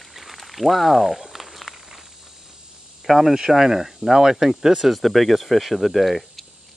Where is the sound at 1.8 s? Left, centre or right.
Centre.